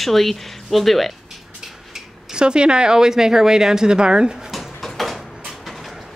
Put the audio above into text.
Actually, we'll do it. Sophie and I always make our way down to the barn.